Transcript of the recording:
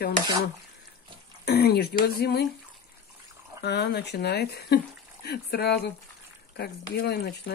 У нас оно не ждет зимы, а начинает сразу, как сделаем, начинает.